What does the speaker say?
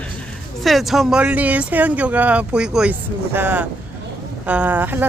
저 멀리 새연교가 보이고 있습니다. 아, 한라.